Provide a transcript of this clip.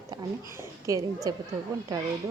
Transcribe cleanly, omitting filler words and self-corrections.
అని కేరింగ్ చెబుతూ ఉంటాడు.